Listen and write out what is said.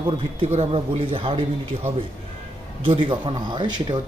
উপর ভিত্তি করে আমরা বলি যে হার্ড ইমিউনিটি হবে যদি কখনো হয়, সেটা হচ্ছে।